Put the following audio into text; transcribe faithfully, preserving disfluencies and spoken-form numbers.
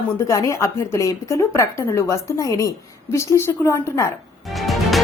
ముందుగానే అభ్యర్థుల ఎంపికలు, ప్రకటనలు వస్తున్నాయని విశ్లేషకులు అంటున్నారు.